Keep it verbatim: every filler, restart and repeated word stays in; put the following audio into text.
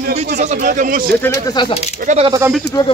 Mbichi sasa tuweke moshi. Lete lete sasa. Weka takataka mbichi tuweke.